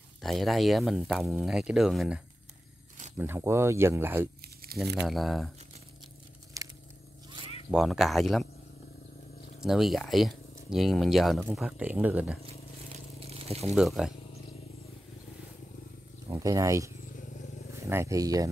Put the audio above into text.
Tại ở đây á, mình trồng ngay cái đường này nè, mình không có dừng lại nên là bò nó cà dữ lắm, nó bị gãy, nhưng mà giờ nó cũng phát triển được rồi nè, thấy cũng được rồi. Còn cây này thì.